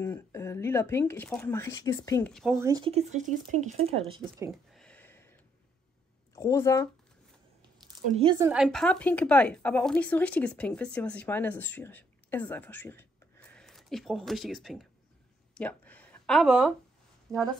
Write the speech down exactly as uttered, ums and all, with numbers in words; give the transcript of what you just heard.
Äh, lila Pink. Ich brauche mal richtiges Pink. Ich brauche richtiges, richtiges Pink. Ich finde kein richtiges Pink. Rosa. Und hier sind ein paar Pinke bei, aber auch nicht so richtiges Pink. Wisst ihr, was ich meine? Es ist schwierig. Es ist einfach schwierig. Ich brauche richtiges Pink. Ja. Aber, ja, das